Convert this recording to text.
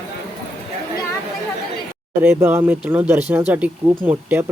तर हे बघा मित्रांनो, दर्शनासाठी खूप मोठ्या.